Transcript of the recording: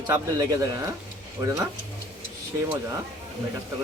চাপ দিলে লেগে যায়, হ্যাঁ ওইটা না সেই মজা, হ্যাঁ? কাজটা।